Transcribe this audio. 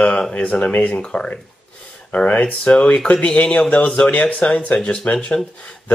is an amazing card. All right, so it could be any of those zodiac signs I just mentioned.